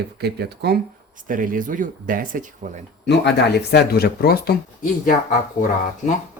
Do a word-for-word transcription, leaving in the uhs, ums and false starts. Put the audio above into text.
Кип'ятком стерилізую десять хвилин. Ну а далі все дуже просто. І я акуратно.